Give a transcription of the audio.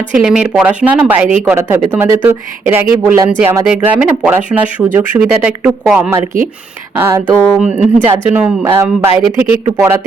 ছেলে মেয়ের পড়াশোনা না বাইরেই করাতে হবে। তোমাদের তো এর আগেই বললাম যে আমাদের গ্রামে না পড়াশোনার সুযোগ সুবিধাটা একটু কম আর কি, তো যার জন্য বাইরে থেকে একটু পড়াতে।